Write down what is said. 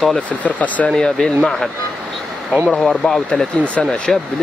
طالب في الفرقة الثانية بالمعهد، عمره 34 سنة، شاب.